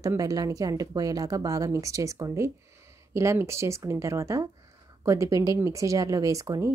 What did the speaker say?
మొత్తం బెల్లానికి అంటుకుపోయేలాగా బాగా మిక్స్ చేసుకోండి. ఇలా మిక్స్ చేసుకున్న తర్వాత కొద్ది పిండిని మిక్సీ జార్లో వేసుకొని.